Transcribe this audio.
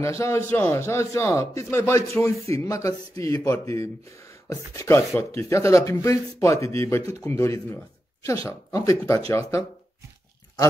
Așa, așa, așa, așa. Puteți mai băi un numai ca să fie foarte stricat toată chestia asta, dar prin părți poate de bătut cum doriți dumneavoastră. Și așa, am făcut aceasta.